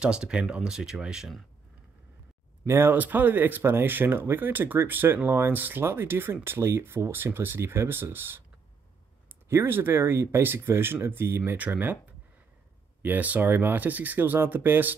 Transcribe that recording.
Does depend on the situation. Now, as part of the explanation, we're going to group certain lines slightly differently for simplicity purposes. Here is a very basic version of the Metro map. Yeah, sorry, my artistic skills aren't the best.